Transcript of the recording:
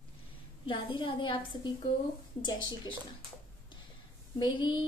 राधे राधे आप सभी को, जय श्री कृष्णा। मेरी